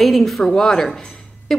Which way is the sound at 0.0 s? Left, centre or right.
Centre.